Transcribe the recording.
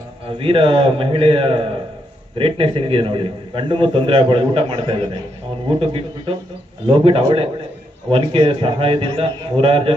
ಆ ವೀರ ಮಹಿಳೆಯ ಗ್ರೇಟ್ನೆಸ್ ಹೆಂಗಿದೆ ನೋಡಿ. ಗಂಡಗೂ ತೊಂದರೆ ಆಗ್ಬಾರ್ದು, ಊಟ ಮಾಡ್ತಾ ಇದ್ದಾನೆ, ಅವನು ಊಟಕ್ಕೆ ಇಟ್ಬಿಟ್ಟು ಅಲ್ಲಿ ಹೋಗ್ಬಿಟ್ಟು ಅವಳೇ ಒನಕೆ ಸಹಾಯದಿಂದ ನೂರಾರು ಜನ.